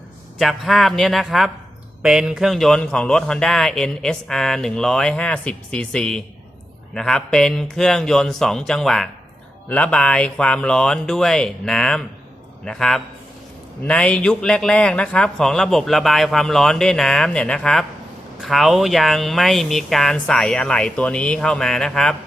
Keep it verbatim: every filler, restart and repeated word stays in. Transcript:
จากภาพนี้นะครับ เป็นเครื่องยนต์ของรถ Honda เอ็น เอส อาร์ หนึ่งร้อยห้าสิบ ซีซี นะครับ เป็นเครื่องยนต์ สอง จังหวะ ระบายความร้อนด้วยน้ำนะครับ ในยุคแรก ๆนะครับของระบบระบายความร้อนด้วยน้ำเนี่ยนะครับ เขายังไม่มีการใส่อะไหล่ตัวนี้เข้ามานะครับ